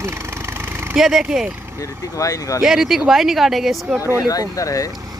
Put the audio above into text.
ये देखिए, ये ऋतिक भाई निकालेंगे, ये ऋतिक भाई निकालेंगे इसको ट्रॉली को। है।